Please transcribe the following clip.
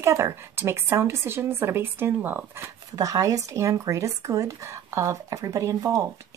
Together to make sound decisions that are based in love for the highest and greatest good of everybody involved.